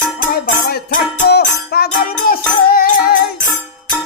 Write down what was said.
আমার বাবাই থাকতো পাগল বসে।